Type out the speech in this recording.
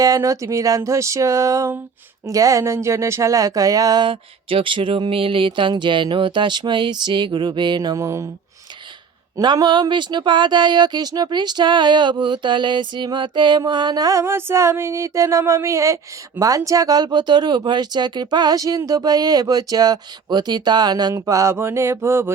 জ্ঞানতিমিরান্ধস্য জ্ঞানঞ্জনশলাকয়া চক্ষুরুন্মীলিতং যেন তস্মৈ শ্রীগুরুবে নমঃ। নমো বিষ্ণুপাদায় কৃষ্ণপৃষ্ঠায় ভূতলে শ্রীমতে মহানাম স্বামিনীতে নমামি হে। বাঞ্ছাকল্পতরুভ্যশ্চ কৃপা সিন্ধুভ্য এব চ পতিতানাং পাবনেভ্যো।